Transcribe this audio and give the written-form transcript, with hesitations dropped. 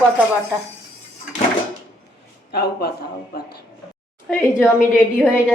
পাতা বাটা। আউ পাতা, আউ পাতা। এই যে আমি রেডি হয়ে।